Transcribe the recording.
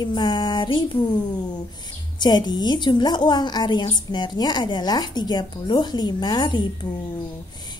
5.000. Jadi jumlah uang Ari yang sebenarnya adalah 35.000.